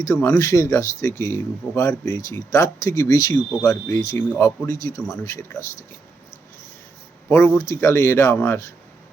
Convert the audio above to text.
মানুষের কাছ থেকে উপকার পেয়েছি, তার থেকে বেশি উপকার পেয়েছি আমি অপরিচিত মানুষের কাছ থেকে। পরবর্তীকালে এরা আমার